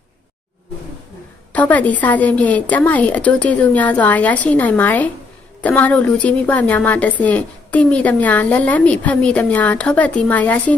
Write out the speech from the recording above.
ထောပတ်သီးစားခြင်းဖြင့်ကျန်းမာရေးအကျိုးကျေးဇူးများစွာရရှိနိုင်ပါတယ်။ကျမတို့လူကြီးမိဘများမှတဆင့်သိမိသမျှလက်လှမ်းမီဖတ်မိသမျှထောပတ်သီးမှရရှိ